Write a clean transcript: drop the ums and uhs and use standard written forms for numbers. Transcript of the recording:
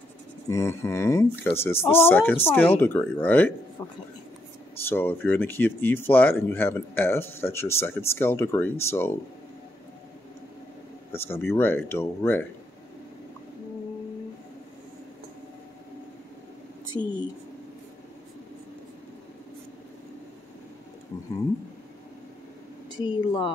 Mm-hmm, because it's the second scale degree, right? Okay. So if you're in the key of E flat and you have an F, that's your second scale degree. So that's going to be re, do, re. T. Mm-hmm. Ti, la.